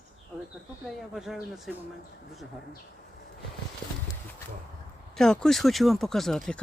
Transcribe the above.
Але картопля, я вважаю, на цей момент дуже гарна. Так, ось хочу вам показати.